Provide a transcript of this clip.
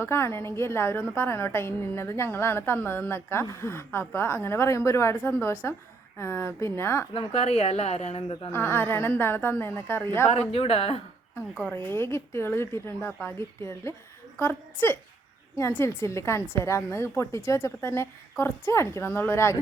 കാണുകയാണെങ്കിൽ എല്ലാവരും ഒന്ന് പറയണം കേട്ടോ, ഇന്നത് ഞങ്ങളാണ് തന്നതെന്നൊക്കെ. അപ്പോൾ അങ്ങനെ പറയുമ്പോൾ ഒരുപാട് സന്തോഷം. പിന്നെ നമുക്കറിയാലോ ആരാണ് എന്താ തന്നത്, ആരാണ് എന്താണ് തന്നതെന്നൊക്കെ അറിയാം. പറഞ്ഞൂടാ. കുറേ ഗിഫ്റ്റുകൾ കിട്ടിയിട്ടുണ്ട്. അപ്പോൾ ആ ഗിഫ്റ്റുകളിൽ കുറച്ച് ഞാൻ ചിൽച്ചില്ല് കാണിച്ചു തരാം. അന്ന് പൊട്ടിച്ച് വെച്ചപ്പോൾ തന്നെ കുറച്ച് കാണിക്കണം എന്നുള്ളൊരു.